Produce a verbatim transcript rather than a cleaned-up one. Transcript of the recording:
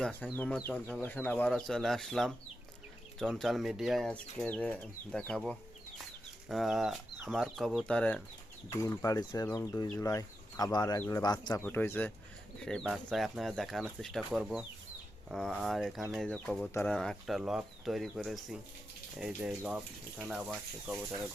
আমি মোহাম্মদ চঞ্চল হোসেন, আবারও চলে আসলাম চঞ্চল মিডিয়ায়। আজকে যে দেখাবো আমার কবুতরের ডিম পাড়িছে এবং দুই জোড়ায় আবার এক জোড়া বাচ্চা ফুটেছে, সেই বাচ্চায় আপনারা দেখানোর চেষ্টা করব। আর এখানে যে কবুতরের একটা লফট তৈরি করেছি, এই যে লফট, এখানে আবার সে কবুতরের।